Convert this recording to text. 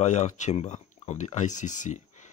Trial Chamber of the ICC.